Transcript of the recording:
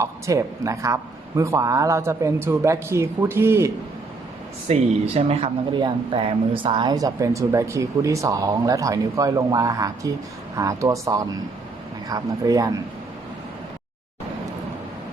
Octave นะครับ มือขวาเราจะเป็น two black key คู่ที่ 4 ใช่ไหมครับนักเรียน แต่มือซ้ายจะเป็น two black key คู่ที่ 2 และถอยนิ้วก้อยลงมาหาตัวซอนนะครับนักเรียน